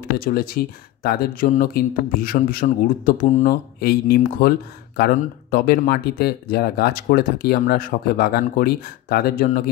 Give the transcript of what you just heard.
চলেছি তাদের জন্য কিন্তু ভীষণ ভীষণ গুরুত্বপূর্ণ এই নিমখোল। কারণ টবের মাটিতে যারা গাছ করে থাকি আমরা, শখে বাগান করি, তাদের জন্য।